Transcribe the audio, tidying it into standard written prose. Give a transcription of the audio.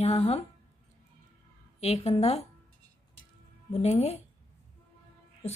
यहाँ हम एक फंदा बुनेंगे।